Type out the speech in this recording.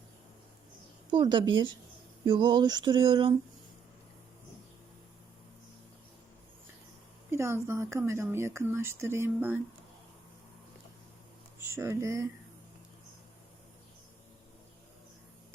Burada bir yuva oluşturuyorum. Biraz daha kameramı yakınlaştırayım ben. Şöyle.